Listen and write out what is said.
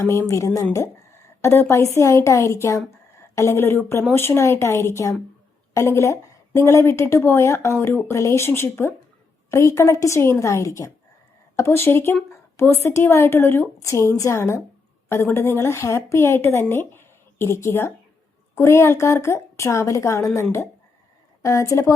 സമയം വരുന്നുണ്ട്. അത് പൈസയായിട്ടായിരിക്കാം, അല്ലെങ്കിൽ ഒരു പ്രൊമോഷനായിട്ടായിരിക്കാം, അല്ലെങ്കിൽ നിങ്ങളെ വിട്ടിട്ട് പോയ ആ ഒരു റിലേഷൻഷിപ്പ് റീകണക്ട് ചെയ്യുന്നതായിരിക്കാം. അപ്പോൾ ശരിക്കും പോസിറ്റീവായിട്ടുള്ളൊരു ചേഞ്ചാണ്. അതുകൊണ്ട് നിങ്ങൾ ഹാപ്പി ആയിട്ട് തന്നെ ഇരിക്കുക. കുറേ ആൾക്കാർക്ക് ട്രാവൽ കാണുന്നുണ്ട്. ചിലപ്പോൾ.